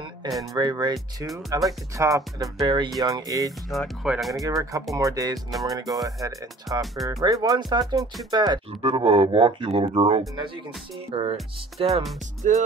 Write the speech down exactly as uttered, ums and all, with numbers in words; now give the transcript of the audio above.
And Ray Ray two. I like to top at a very young age. Not quite. I'm gonna give her a couple more days and then we're gonna go ahead and top her. Ray one's not doing too bad. She's a bit of a wonky little girl. And as you can see, her stem still